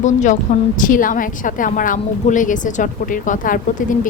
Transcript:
বোন যখন ছিলাম একসাথে, আমার আম্মু ভুলে গেছে চটপটির কথা। আর প্রতিদিন।